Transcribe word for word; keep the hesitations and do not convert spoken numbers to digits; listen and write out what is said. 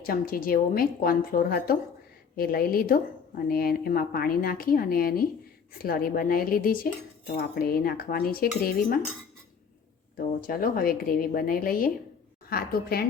ચમચી જેવો મેં કોર્નફ્લોર હતો એ લઈ લીધો અને એમાં પાણી નાખી અને એની સ્લરી બનાવી લીધી છે. તો આપણે એ નાખવાની છે ગ્રેવીમાં. તો ચલો, હવે ગ્રેવી બનાવી લઈએ. હા, તો ફ્રેન્ડ.